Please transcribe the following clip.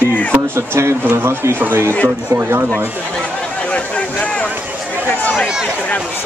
First and 10 for the Huskies from the 34-yard line.